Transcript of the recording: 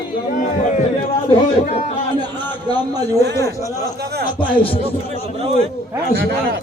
ગામના પર ધન્યવાદ હોય. અને આ ગામમાં જુઓ તો ખરા, આ પાસે.